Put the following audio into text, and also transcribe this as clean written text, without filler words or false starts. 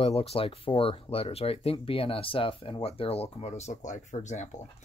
It looks like four letters, right? Think BNSF and what their locomotives look like, for example.